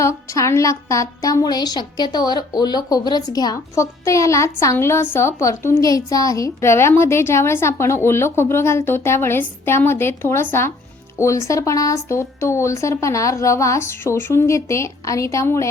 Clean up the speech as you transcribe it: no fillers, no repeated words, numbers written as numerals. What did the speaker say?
छान लागतात, त्यामुळे शक्यतोवर ओलं खोबरंच घ्या. फक्त याला चांगलं असं परतून घ्यायचं आहे. रव्यामध्ये ज्यावेळेस आपण ओलं खोबरं घालतो त्यावेळेस त्यामध्ये थोडासा ओलसरपणा असतो, तो ओलसरपणा रवा शोषून घेते आणि त्यामुळे.